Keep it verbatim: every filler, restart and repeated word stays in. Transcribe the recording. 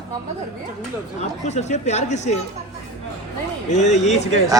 आपको सबसे प्यार किससे है? ये ये इसका।